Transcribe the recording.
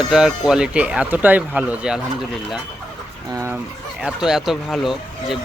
এটার কোয়ালিটি এতটাই ভালো যে আলহামদুলিল্লাহ, এত এত ভালো যে।